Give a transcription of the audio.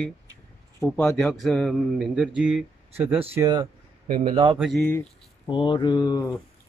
उपाध्यक्ष महेंद्र जी, सदस्य मिलाप जी और।